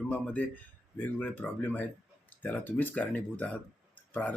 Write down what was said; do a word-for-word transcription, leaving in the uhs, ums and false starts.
कुटुंबामध्ये वेगवेगळे प्रॉब्लेम आहेत, त्याला तुम्हीच कारणीभूत आहात. प्रार.